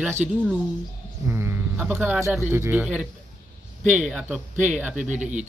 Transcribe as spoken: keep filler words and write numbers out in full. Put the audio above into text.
Jelasin dulu. Hmm, Apakah ada di, di R P atau P A P B D itu?